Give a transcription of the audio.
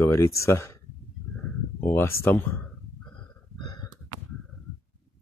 Говорится, у вас там.